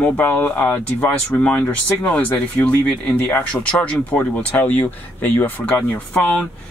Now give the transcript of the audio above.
Mobile device reminder signal is that if you leave it in the actual charging port, it will tell you that you have forgotten your phone.